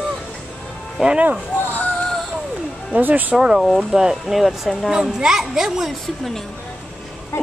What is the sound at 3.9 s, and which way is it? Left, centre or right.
Speech, centre.